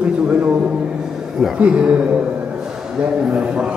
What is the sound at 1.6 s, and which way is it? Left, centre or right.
Speech, centre.